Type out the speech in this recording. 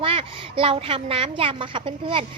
ว่าเราทำน้ำยำอะค่ะเพื่อนๆ